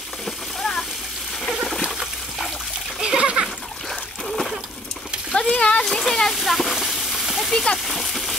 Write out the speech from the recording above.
कति निकै। पिकअप।